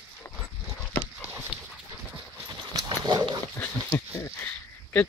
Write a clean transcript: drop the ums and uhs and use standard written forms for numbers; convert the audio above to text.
Good.